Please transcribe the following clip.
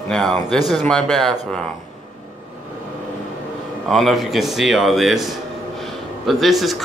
Now, this is my bathroom. I don't know if you can see all this, but this is